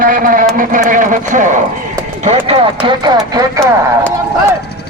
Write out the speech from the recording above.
మన రంజిత్ రెడ్డి గారు వచ్చు. కేక కేక కేక.